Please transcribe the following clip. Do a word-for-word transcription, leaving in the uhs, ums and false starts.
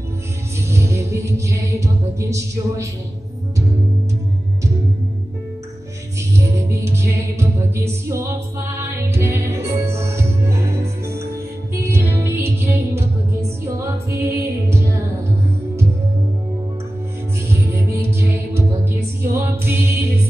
The enemy came up against your health. The enemy came up against your finances. The enemy came up against your vision. The enemy came up against your business.